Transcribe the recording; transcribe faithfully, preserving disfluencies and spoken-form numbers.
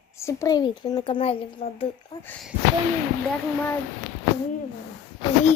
Всім привіт! Ви на каналі Влади. Сьогодні Дарма.